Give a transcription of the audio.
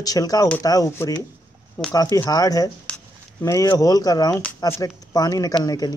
छिलका होता है ऊपरी, वो काफ़ी हार्ड है। मैं ये होल कर रहा हूँ अतिरिक्त पानी निकलने के लिए।